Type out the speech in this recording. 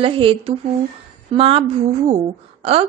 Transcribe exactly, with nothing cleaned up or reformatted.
हेतुः मा भूः।